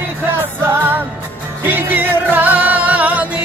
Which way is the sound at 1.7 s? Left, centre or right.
Right.